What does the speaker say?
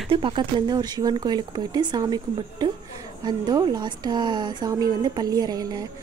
பக்கத்துலேருந்து ஒரு சிவன் கோயிலுக்கு போயிட்டு சாமி கும்பிட்டு வந்தோம். லாஸ்ட்டாக சாமி வந்து பள்ளியறையில்.